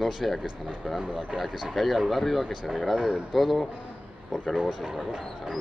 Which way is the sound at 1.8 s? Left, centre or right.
Centre.